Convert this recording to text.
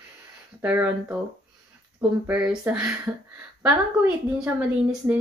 Toronto. Compare sa parang Kuwait din siya, malinis din.